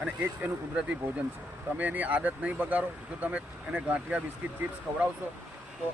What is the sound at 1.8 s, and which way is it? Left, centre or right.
Speech, right.